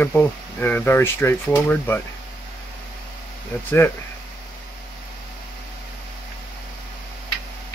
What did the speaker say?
Simple and very straightforward, but that's it.